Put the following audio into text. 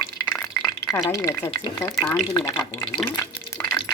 கடாய் வச்சாச்சு. இப்போ காஞ்ச மிளகாய் போடுவோம்.